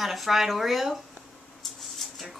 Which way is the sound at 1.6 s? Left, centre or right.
Centre.